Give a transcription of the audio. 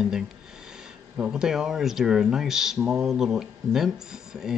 But what they are is they're a nice small little nymph.